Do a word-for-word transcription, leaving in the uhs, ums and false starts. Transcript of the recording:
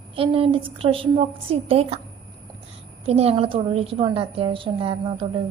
എന്നെ ഡിസ്ക്രിപ്ഷൻ ബോക്സിൽ ഇട്ടേക്കാം. പിന്നെ ഞങ്ങൾ തൊടുപുഴയ്ക്ക് പോകേണ്ട അത്യാവശ്യം ഉണ്ടായിരുന്നു. തൊടുപുഴ.